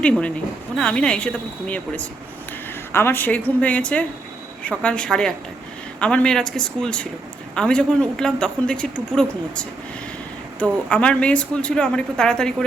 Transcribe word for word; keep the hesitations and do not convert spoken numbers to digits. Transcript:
মনে নেই। মনে আমি না এসে তারপর ঘুমিয়ে পড়েছি। আমার সেই ঘুম ভেঙেছে সকাল সাড়ে আটটায়। আমার মেয়ের আজকে স্কুল ছিল। আমি যখন উঠলাম তখন দেখছি টুপুরও ঘুমোচ্ছে। তো আমার মেয়ে স্কুল ছিল, আমার একটু তাড়াতাড়ি করে।